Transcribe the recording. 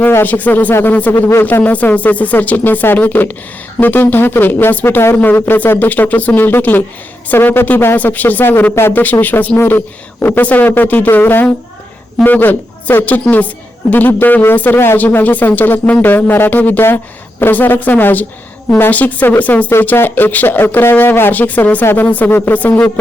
वार्षिक सर्वसाधारण सभेत बोलताना संस्थेचे सरचिटणीस ॲडव्होकेट नितीन ठाकरे, व्यासपीठावर मविप्रचे अध्यक्ष डॉक्टर सुनील ढिकले, सभापती बाळासाहेब क्षीरसागर, उपाध्यक्ष विश्वास मोरे, उपसभापती देवराव मोगल, सरचिटणीस दिलीप दळवी व सर्व आजी माजी संचालक मंडळ, मराठा विद्या प्रसारक समाज नाशिक संस्थेच्या 111व्या वार्षिक सर्वसाधारण सभेप्रसंगी.